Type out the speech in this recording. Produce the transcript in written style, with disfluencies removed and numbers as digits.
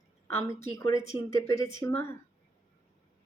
আমি কি করে চিনতে পেরেছি মা?